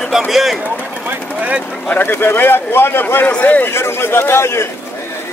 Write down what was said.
También, para que se vea cuáles fueron los que destruyeron nuestra calle.